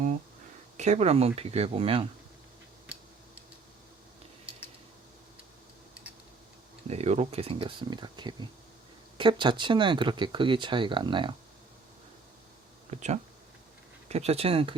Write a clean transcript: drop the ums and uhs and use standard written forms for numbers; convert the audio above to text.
캡을 한번 비교해 보면 네, 요렇게 생겼습니다. 캡 자체는 그렇게 크기 차이가 안 나요. 그렇죠? 캡 자체는 크기